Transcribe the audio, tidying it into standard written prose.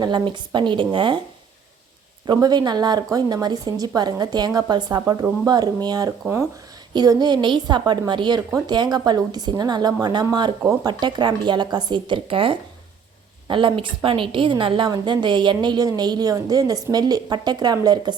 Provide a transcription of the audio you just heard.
நல்லா மிக்ஸ் பண்ணிவிடுங்க. ரொம்பவே நல்லாயிருக்கும். இந்த மாதிரி செஞ்சு பாருங்கள். தேங்காய் பால் சாப்பாடு ரொம்ப அருமையாக இருக்கும். இது வந்து நெய் சாப்பாடு மாதிரியே இருக்கும். தேங்காய் பால் ஊற்றி செஞ்சால் நல்லா மணமாக இருக்கும். பட்டை கிராம்பு ஏலக்காய் சேர்த்துருக்கேன். நல்லா மிக்ஸ் பண்ணிவிட்டு இது நல்லா வந்து அந்த எண்ணெயிலையும் அந்த நெய்லேயும் வந்து அந்த ஸ்மெல்லு, பட்டை கிராம்பில் இருக்க.